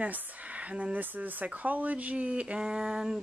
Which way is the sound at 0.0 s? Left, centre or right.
Right.